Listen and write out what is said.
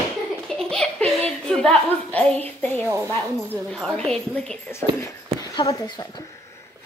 Okay, we need to So that was a fail. That one was really hard. Okay, look at this one. How about this one?